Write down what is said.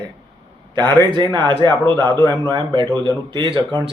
ત્યારે જઈને આજે આપણો દાદો એમનો એમ બેઠો છે, એનું તેજ અખંડ છે.